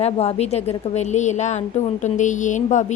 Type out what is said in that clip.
బాబీ దగ్గరకు వెళ్ళి ఇలా అంటూ ఉంటుంది. ఏం బాబీ?